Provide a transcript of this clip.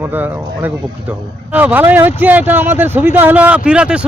আমরা অনেক উপকৃত হব। ভালোই হচ্ছে, এটা আমাদের সুবিধা হলো ফিরাতে।